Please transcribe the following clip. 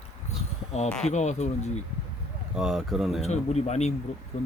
아, 비가 와서 그런지 아, 그러네요. 엄청 물이 많이 불.